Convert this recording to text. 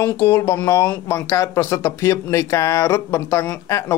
ងគោលបំណងបង្កើតប្រសិទ្ធភាពនៃការរឹតបន្តឹងអនុ